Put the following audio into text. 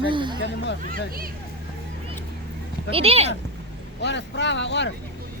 Я не можу, Желька. Іди! Ора, справа, Ора.